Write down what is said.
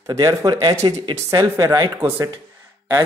तो therefore H is itself a right coset. As